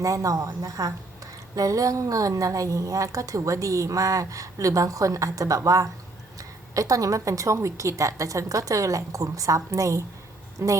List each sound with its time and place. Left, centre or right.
0.0 s a woman's voice: right